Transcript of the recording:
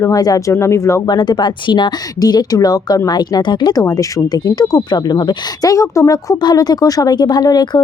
হয়, যার জন্য আমি ভ্লগ বানাতে পারছি না, ডিরেক্ট ভ্লগ, কারণ মাইক না থাকলে তোমাদের শুনতে কিন্তু খুব প্রবলেম হবে। যাই হোক, তোমরা খুব ভালো থেকো, সবাইকে ভালো রেখো।